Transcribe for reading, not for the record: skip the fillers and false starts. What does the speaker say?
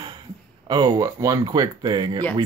Oh, one quick thing. Yes. We